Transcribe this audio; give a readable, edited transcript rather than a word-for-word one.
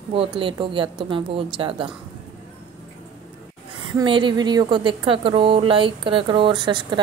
बहुत लेट हो गया तो मैं बहुत ज़्यादा। मेरी वीडियो को देखा करो, लाइक करा करो और सब्सक्राइब।